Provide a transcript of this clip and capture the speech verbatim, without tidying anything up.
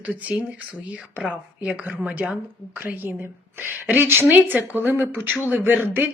Конституційних своїх прав як громадян України. Річниця, коли ми почули вердикт.